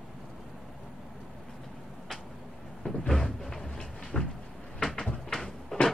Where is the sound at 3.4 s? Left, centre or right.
Centre.